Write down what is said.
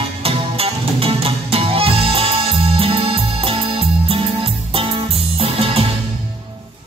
(no speech)